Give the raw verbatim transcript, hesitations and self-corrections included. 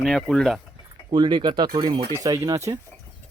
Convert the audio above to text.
અને આ કુલડા, કુલડી કરતાં થોડી મોટી સાઈઝના છે.